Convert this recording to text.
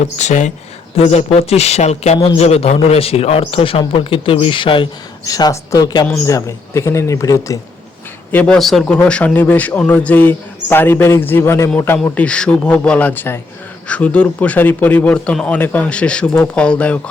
হচ্ছে 2025 সাল কেমন যাবে ধনুরাশির অর্থ সম্পর্কিত বিষয়, স্বাস্থ্য কেমন যাবে, দেখে নিন এই ভিডিওতে। এবছর গ্রহ সন্নিবেশ অনুযায়ী পারিবারিক জীবনে মোটামুটি শুভ বলা যায়। সুদূর প্রসারী পরিবর্তন অনেক অংশে শুভ ফলদায়ক।